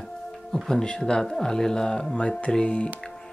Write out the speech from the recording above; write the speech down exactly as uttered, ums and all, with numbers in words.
उपनिषदात आलेला मैत्रेयी.